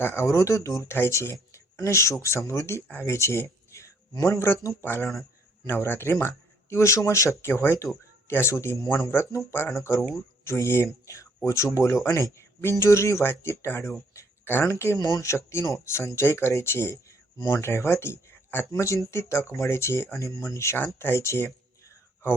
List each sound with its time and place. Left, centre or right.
0.0 s speech: left
9.5 s speech: left
11.0 s a sound: left
11.4 s speech: left
14.1 s a sound: left
14.5 s speech: left
18.7 s speech: left